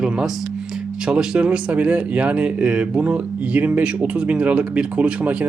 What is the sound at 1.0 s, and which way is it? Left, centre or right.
Speech, centre.